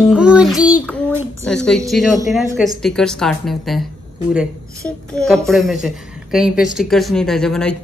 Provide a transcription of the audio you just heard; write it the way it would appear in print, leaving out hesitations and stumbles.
तो इसको एक चीज होती है ना, इसके स्टिकर्स काटने होते हैं पूरे कपड़े में से, कहीं पे स्टिकर्स नहीं रह जाए, वरना।